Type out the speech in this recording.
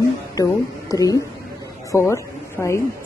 2, 3, 4, 5.